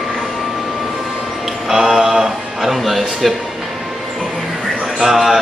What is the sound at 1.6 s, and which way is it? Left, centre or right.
Speech, centre.